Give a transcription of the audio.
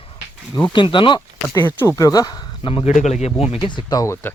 ಇವಕ್ಕಿಂತನೂ ಅತಿ ಹೆಚ್ಚು ಉಪಯೋಗ ನಮ್ಮ ಗಿಡಗಳಿಗೆ, ಭೂಮಿಗೆ ಸಿಗ್ತಾ ಹೋಗುತ್ತೆ.